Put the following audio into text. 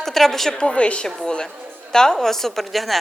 Треба, щоб повище були. Та? У вас супер вдягне.